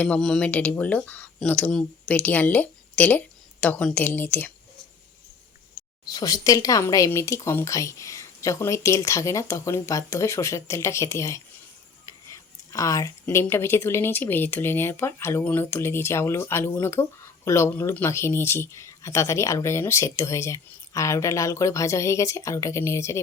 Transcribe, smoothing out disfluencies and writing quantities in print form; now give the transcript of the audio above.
মাম্মামের daddy বললো নতুন পেটি আনলে তেলের তখন তেল নিতে। সর্ষের তেলটা আমরা এমনিতেই কম খাই, যখন ওই তেল থাকে না তখনই বাধ্য হয়ে সর্ষের তেলটা খেতে হয়। আর ডিমটা ভেজে তুলে নিয়েছি। ভেজে তুলে নেওয়ার পর আলুগুলো তুলে দিয়েছি। আলুগুলোকেও লবণ হলুদ মাখিয়ে নিয়েছি, আর তাড়াতাড়ি আলুটা যেন সেদ্ধ হয়ে যায়। আর আলুটা লাল করে ভাজা হয়ে গেছে, আলুটাকে নেড়ে চেড়ে।